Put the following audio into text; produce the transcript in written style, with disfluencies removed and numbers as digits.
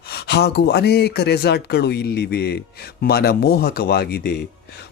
ಹಾಗೂ ಅನೇಕ ರೆಸಾರ್ಟ್ಗಳು ಇಲ್ಲಿವೆ. ಮನಮೋಹಕವಾಗಿದೆ.